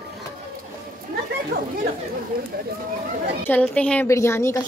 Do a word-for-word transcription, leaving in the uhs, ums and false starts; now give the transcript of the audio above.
चलते हैं बिरयानी का।